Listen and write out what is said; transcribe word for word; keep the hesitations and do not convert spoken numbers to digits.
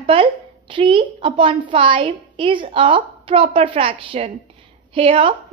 three upon five is a proper fraction. Here